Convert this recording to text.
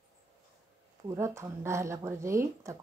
ପୁରା ଥଣ୍ଡା ହେଲା ପରେ ଯାଇ ତାକୁ।